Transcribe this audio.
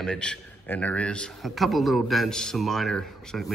Damage, and there is a couple little dents, some minor, so